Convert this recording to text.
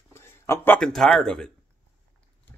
I'm fucking tired of it.